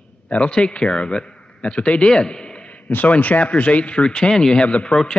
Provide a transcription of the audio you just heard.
That'll take care of it. That's what they did. And so in chapters 8 through 10, you have the protest.